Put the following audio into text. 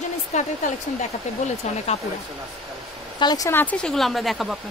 স্কার্টের collection দেখাতে বলেছে অনেক আপুরা, কালেকশন আছে, সেগুলো আমরা দেখাবো আপনাদের।